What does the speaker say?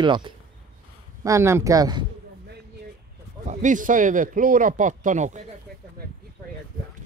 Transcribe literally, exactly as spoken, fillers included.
Mennem kell. Visszajövök, lóra pattanok.